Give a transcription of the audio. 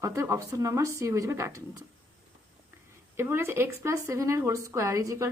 অতএব option number C হয়ে যাবে কারেক্ট অ্যান্সার। এরপর বলেছে এক্স প্লাস সেভেনের whole square is equal.